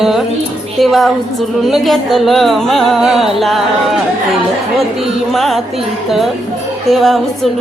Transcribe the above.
तेव्हा उचलून घेतलं मला. खेळत होती मातीत तेव्हा उचलून.